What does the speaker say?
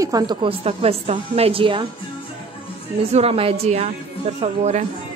Quanto costa questa media? Misura media, per favore.